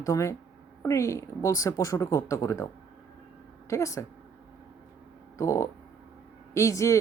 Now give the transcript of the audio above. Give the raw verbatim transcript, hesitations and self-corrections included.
মাধ্যমে উনি বলছে পশুটাকে হত্যা করে দাও, ঠিক আছে। তো এই যে।